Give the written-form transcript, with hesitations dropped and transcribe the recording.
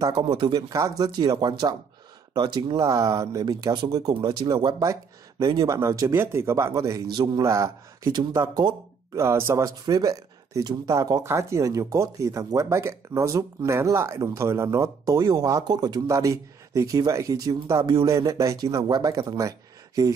Ta có một thư viện khác rất chi là quan trọng, đó chính là, để mình kéo xuống cuối cùng, đó chính là Webpack. Nếu như bạn nào chưa biết thì các bạn có thể hình dung là khi chúng ta code JavaScript ấy, thì chúng ta có khá chi là nhiều code, thì thằng Webpack ấy, nó giúp nén lại, đồng thời là nó tối ưu hóa code của chúng ta đi. Thì khi vậy khi chúng ta build lên ấy, đây chính thằng Webpack là thằng này. Khi